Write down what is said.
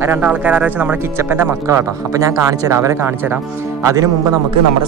ആ രണ്ടാൾക്കാരാ വെച്ചാൽ നമ്മുടെ കിച്ചപ്പന്റെ മക്കളാട്ടോ. അപ്പോൾ ഞാൻ കാണിച്ചു തരാം, അവരെ കാണിച്ചു തരാം. അതിനു മുമ്പ് നമുക്ക് നമ്മുടെ